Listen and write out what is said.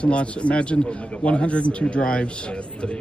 And lots. Imagine 102 drives.